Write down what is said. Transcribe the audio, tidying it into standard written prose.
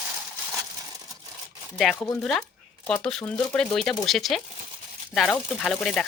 দেখো বন্ধুরা, কত সুন্দর করে দইটা বসেছে। দাঁড়াও একটু ভালো করে দেখা।